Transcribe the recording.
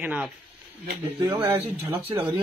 आप। तो ऐसी झलक सी लग रही है।